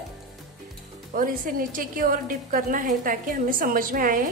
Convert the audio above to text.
और इसे नीचे की ओर डिप करना है ताकि हमें समझ में आए।